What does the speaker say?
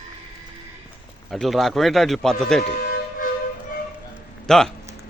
అట్లా రకమేటి, అట్ల పద్ధతి ఏంటి? దా.